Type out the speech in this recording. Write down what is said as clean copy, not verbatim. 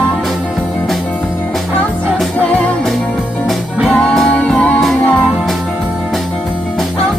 I'm still standing. Yeah. I'm